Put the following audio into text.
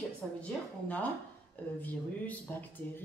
Ça veut dire qu'on a virus, bactéries.